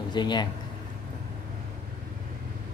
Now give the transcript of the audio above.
Dây ngang.